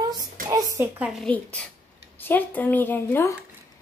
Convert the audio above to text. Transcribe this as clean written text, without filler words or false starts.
Este carrito, ¿cierto? Mírenlo.